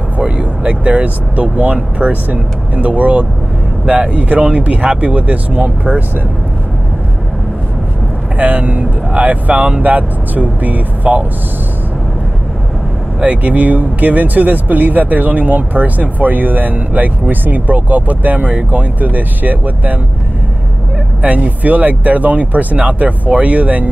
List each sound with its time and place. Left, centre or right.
0.2 s speech: right
8.4 s speech: right
13.2 s speech: right
21.2 s speech: right